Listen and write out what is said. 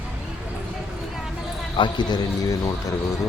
ಹಾಕಿದ್ದಾರೆ, ನೀವೇ ನೋಡ್ತಾ ಇರ್ಬೋದು.